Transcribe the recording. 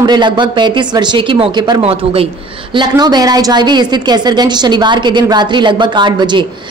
उम्र लगभग 35 वर्षीय की मौके पर मौत हो गई। लखनऊ बहराइच हाईवे स्थित कैसरगंज शनिवार के दिन रात्रि लगभग 8 बजे।